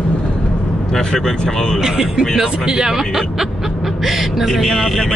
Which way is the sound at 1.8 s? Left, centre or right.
Centre.